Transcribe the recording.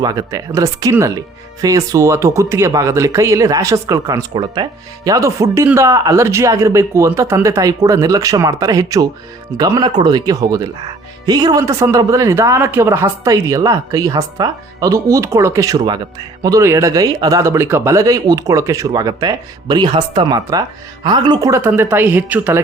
ಆಗುತ್ತೆ. ಅಂದರೆ ಸ್ಕಿನ್ನಲ್ಲಿ, ಫೇಸು ಅಥವಾ ಕುತ್ತಿಗೆ ಭಾಗದಲ್ಲಿ, ಕೈಯಲ್ಲಿ ರ್ಯಾಷಸ್ಗಳು ಕಾಣಿಸ್ಕೊಳ್ಳುತ್ತೆ. ಯಾವುದೋ ಫುಡ್ಡಿಂದ ಅಲರ್ಜಿ ಆಗಿರಬೇಕು ಅಂತ ತಂದೆ ತಾಯಿ ಕೂಡ ನಿರ್ಲಕ್ಷ್ಯ ಮಾಡ್ತಾರೆ, ಹೆಚ್ಚು ಗಮನ ಕೊಡೋದಕ್ಕೆ ಹೋಗೋದಿಲ್ಲ. ಹೀಗಿರುವಂಥ ಸಂದರ್ಭದಲ್ಲಿ ನಿಧಾನಕ್ಕೆ ಅವರ ಹಸ್ತ ಇದೆಯಲ್ಲ, ಕೈ ಹಸ್ತ, ಅದು ಊದ್ಕೊಳ್ಳೋಕೆ ಶುರುವಾಗುತ್ತೆ. ಮೊದಲು ಎಡಗೈ, ಅದಾದ ಬಳಿಕ ಬಲಗೈ ಊದ್ಕೊಳ್ಳೋಕೆ ಶುರುವಾಗುತ್ತೆ, ಬರೀ ಹಸ್ತ ಮಾತ್ರ. ಆಗಲೂ ಕೂಡ ತಂದೆ ತಾಯಿ ಹೆಚ್ಚು ತಲೆ